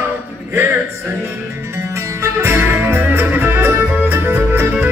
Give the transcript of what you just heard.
Hear it sing.